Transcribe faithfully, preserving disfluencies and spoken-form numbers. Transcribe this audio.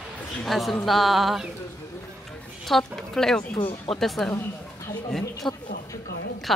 알겠습니다. 첫 플레이오프 어땠어요? 예? 첫.